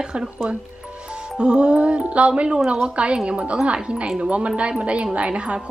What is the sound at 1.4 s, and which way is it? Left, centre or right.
A woman's voice, centre.